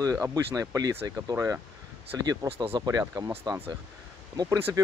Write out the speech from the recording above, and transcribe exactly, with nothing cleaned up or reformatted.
Обычной полицией, которая следит просто за порядком на станциях. Ну, в принципе,